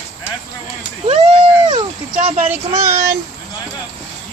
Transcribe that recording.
That's what I want to see. Woo! Good job, buddy. Come on.